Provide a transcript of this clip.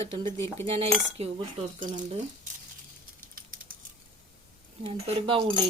ഇട്ടിട്ടുണ്ട്. ഇതിലേക്ക് ഞാൻ ഐസ് ക്യൂബ് ഇട്ട് കൊടുക്കുന്നുണ്ട്. ഞാനിപ്പോൾ ഒരു ബൗളിൽ.